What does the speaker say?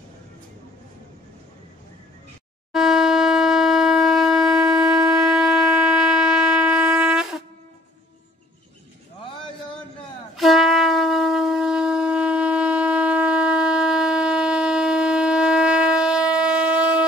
(no speech)